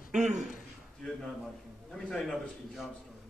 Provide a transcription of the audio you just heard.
Did not like him. Let me tell you another Steve Jobs story.